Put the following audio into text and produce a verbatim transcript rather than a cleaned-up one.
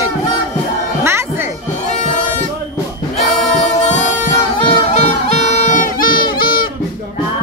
מה זה?